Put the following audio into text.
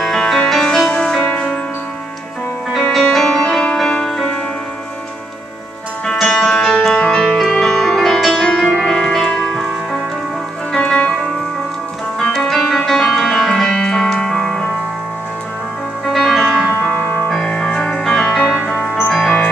(no speech)